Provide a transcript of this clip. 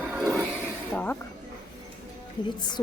Так. Відсутні.